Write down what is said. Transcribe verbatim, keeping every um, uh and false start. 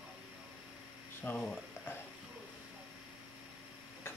So.